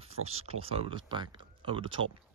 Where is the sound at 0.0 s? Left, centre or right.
Right.